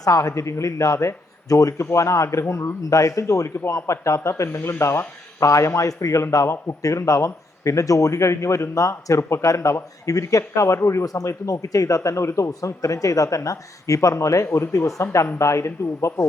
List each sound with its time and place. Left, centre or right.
0.0 s a man's voice: left